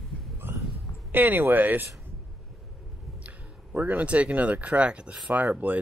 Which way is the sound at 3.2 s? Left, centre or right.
Right.